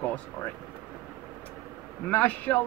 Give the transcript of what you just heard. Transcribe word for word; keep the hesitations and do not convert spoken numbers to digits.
Course, alright. Mashallah.